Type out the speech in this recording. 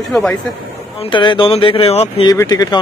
पूछ लो भाई से, काउंटर है दोनों देख रहे हो आप, ये भी टिकट काउंटर।